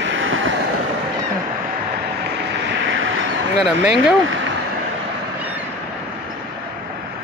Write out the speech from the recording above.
Is that a mango?